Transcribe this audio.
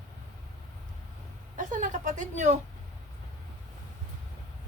Asan ang kapatid nyo?